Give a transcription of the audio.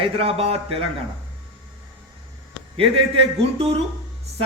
హైదరాబాద్, తెలంగాణ. ఏదైతే గుంటూరు.